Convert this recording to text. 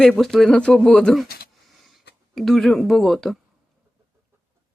Випустили на свободу. Дуже болото.